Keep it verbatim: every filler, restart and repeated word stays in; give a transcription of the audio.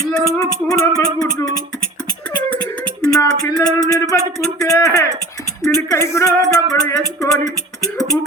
పిల్లలు కూలమ్మ గుడ్డు. నా పిల్లలు నేను బతుకుంటే నేను కైకుడో గబ్బడు వేసుకొని.